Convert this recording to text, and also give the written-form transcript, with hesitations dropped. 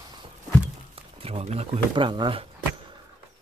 Droga, ela correu pra lá.